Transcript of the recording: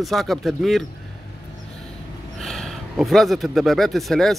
صاعقة بتدمير مفرزة الدبابات الثلاث.